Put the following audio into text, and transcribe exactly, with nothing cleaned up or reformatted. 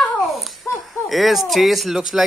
Is this looks like.